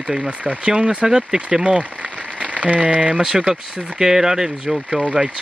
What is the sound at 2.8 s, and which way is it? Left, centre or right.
Speech, right.